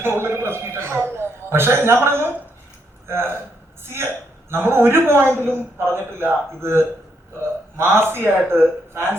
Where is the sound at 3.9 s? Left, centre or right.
Right.